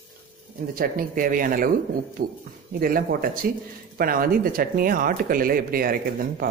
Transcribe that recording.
இந்த சட்னிக்கு தேவையான அளவு உப்பு, இதெல்லாம் போட்டாச்சு. இப்போ நான் வந்து இந்த சட்னியை ஆட்டுக்கல்லில் எப்படி அரைக்கிறதுன்னு.